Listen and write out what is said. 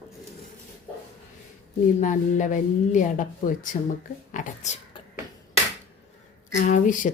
ഇനി നല്ല വലിയ അടപ്പ് വെച്ച് നമുക്ക് അടച്ച് വെക്കാം. ആവശ്യത്തിന്.